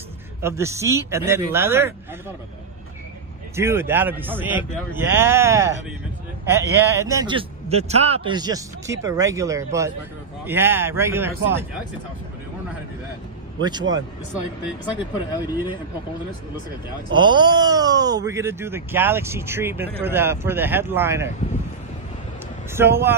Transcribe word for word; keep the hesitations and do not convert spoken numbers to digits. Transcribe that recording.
Of the seat and then leather. I never thought about that. Dude, that'll be sick. That would be Yeah. Now that you mentioned it. Uh, yeah, and then just the top is just keep it regular, but Regular cloth. Yeah, regular cloth. I've seen the Galaxy tops people do. I don't know how to do that. Which one? It's like they, it's like they put an L E D in it and poke holes in it, so it looks like a galaxy. Oh, we're gonna do the galaxy treatment for the for the headliner. So. Uh,